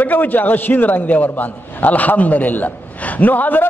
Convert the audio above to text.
ځکه وایي چې هغه شین رنګ دی ور باندې. الحمدلله. نو حضرت.